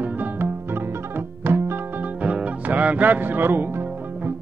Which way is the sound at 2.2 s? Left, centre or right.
Right.